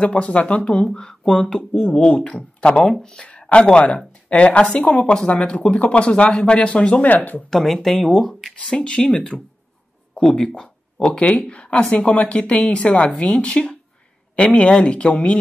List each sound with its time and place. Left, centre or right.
0.0 s speech: left
1.9 s speech: left
2.9 s speech: centre
3.3 s speech: left
5.0 s speech: left
5.3 s speech: left
7.4 s speech: centre
8.6 s speech: left